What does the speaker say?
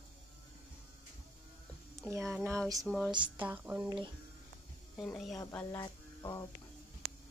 Yeah, now small stock only, and I have a lot of.